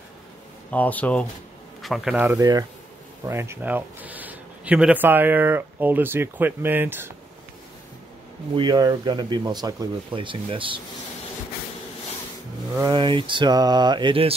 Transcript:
Also trunking out of there, branching out. Humidifier, old as the equipment. We are going to be most likely replacing this. All right, it is